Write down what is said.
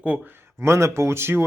В мене вийшло.